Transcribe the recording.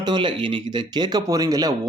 மட்டும் இல்ல, இன்னைக்கு இதை கேட்க போறீங்கல்ல.